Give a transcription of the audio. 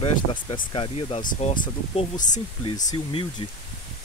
Das pescarias, das roças, do povo simples e humilde.